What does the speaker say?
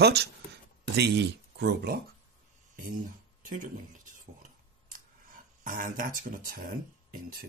Put the Growblox in 200 milliliters of water, and that's going to turn into